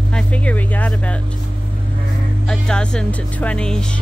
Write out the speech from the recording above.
I figure we got about a dozen to 20